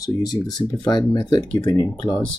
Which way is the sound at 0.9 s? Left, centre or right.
Left.